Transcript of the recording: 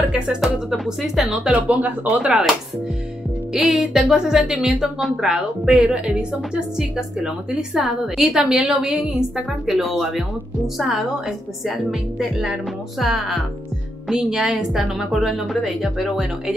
¿Qué es esto que tú te pusiste? No te lo pongas otra vez. Y tengo ese sentimiento encontrado, pero he visto muchas chicas que lo han utilizado y también lo vi en Instagram que lo habían usado, especialmente la hermosa niña esta, no me acuerdo el nombre de ella, pero bueno, ella